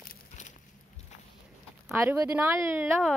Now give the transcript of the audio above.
60 நாளில்.